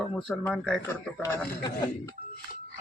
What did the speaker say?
मुसलमान काय करतो का?